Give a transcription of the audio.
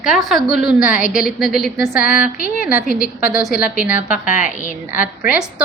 Kakagulo na, eh galit na galit na sa akin at hindi ko pa daw sila pinapakain. At presto,